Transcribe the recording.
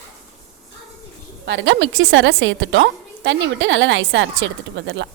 பாருங்கள், மிக்சி சாரை சேர்த்துட்டோம். தண்ணி விட்டு நல்லா நைஸாக அரைச்சி எடுத்துகிட்டு வந்துடலாம்.